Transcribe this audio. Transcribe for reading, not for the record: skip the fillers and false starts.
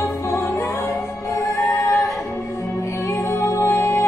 Nightmare. Either way.